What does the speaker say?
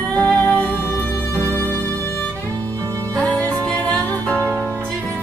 A esperar de.